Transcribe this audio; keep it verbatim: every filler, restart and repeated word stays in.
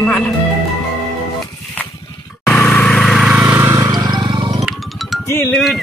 Malah. Cilut.